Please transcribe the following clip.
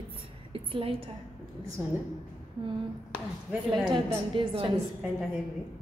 It's lighter. This one, eh? Mm. Ah, very light. lighter Than this one. Is kind of heavy.